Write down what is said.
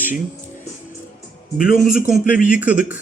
Bloğumuzu komple bir yıkadık.